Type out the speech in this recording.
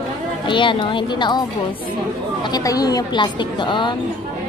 Ayan, oh, hindi na ubos. Nakita niyo yung plastic doon.